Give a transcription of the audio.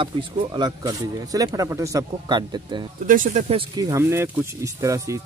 आप इसको अलग कर दीजिएगा। चलिए फटाफट सबको काट देते हैं। तो देख सकते हैं फ्रेंड्स कि हमने कुछ इस तरह से।